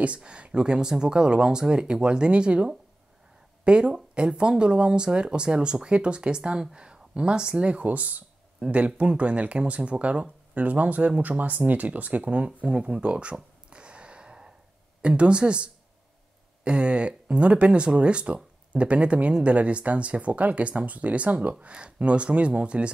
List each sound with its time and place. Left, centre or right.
0.0 s speech: right
12.6 s a sound: centre
15.0 s speech: right